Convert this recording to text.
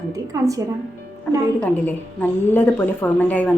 കാണിച്ചു തരാം. അപ്പോൾ ഇത് കണ്ടില്ലേ, നല്ലതുപോലെ ഫെർമെന്റായി.